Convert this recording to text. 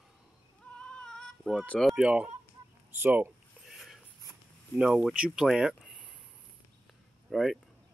What's up, y'all? So, know what you plant, right?